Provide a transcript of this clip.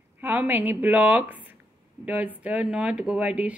How many blocks does the North Goa district?